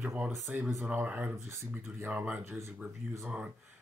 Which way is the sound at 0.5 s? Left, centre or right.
Centre.